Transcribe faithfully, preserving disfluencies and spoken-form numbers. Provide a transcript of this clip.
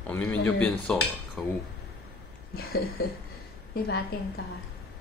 我明明就变瘦了，可恶！你把它垫高啊。